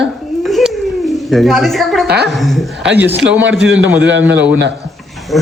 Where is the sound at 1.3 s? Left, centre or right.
Centre.